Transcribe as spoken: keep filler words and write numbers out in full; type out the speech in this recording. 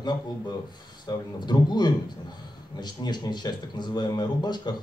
Одна колба вставлена в другую, значит, внешняя часть, так называемая рубашка.